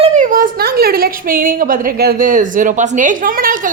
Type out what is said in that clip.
Viewers, நாங்களோட Lakshmi, நீங்கள் பார்த்துருக்கிறது 0%. ரொம்ப நாள்.